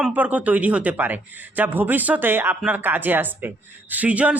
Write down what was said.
সম্পর্ক তৈরি হতে পারে, যা ভবিষ্যতে আপনার কাজে আসবে। সৃজন।